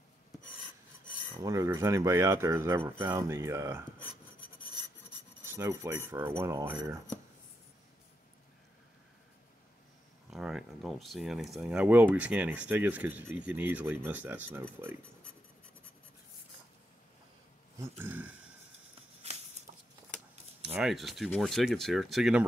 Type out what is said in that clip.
I wonder if there's anybody out there who's ever found the snowflake for our Winall here. All right, I don't see anything. I will be scanning tickets because you can easily miss that snowflake. All right, just two more tickets here. Ticket number